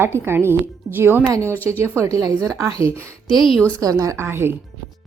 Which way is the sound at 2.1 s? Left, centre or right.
Right.